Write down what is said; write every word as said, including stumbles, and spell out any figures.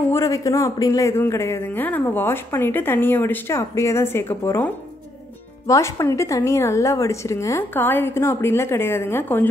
ஊற வைக்கணும் அப்படின்லாம் எதுவும் கிடையாதுங்க. நம்ம வாஷ் பண்ணிவிட்டு தண்ணியை வடிச்சிட்டு அப்படியே தான் சேர்க்க போகிறோம். வாஷ் பண்ணிவிட்டு தண்ணியை நல்லா வடிச்சிருங்க. காய வைக்கணும் அப்படின்லாம் கிடையாதுங்க. கொஞ்சம்.